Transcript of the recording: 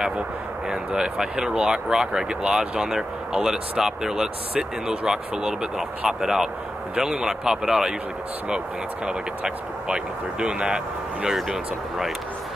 And if I hit a rock or I get lodged on there, I'll let it stop there, let it sit in those rocks for a little bit, then I'll pop it out. And generally when I pop it out, I usually get smoked, and that's kind of like a textbook bite. And if they're doing that, you know you're doing something right.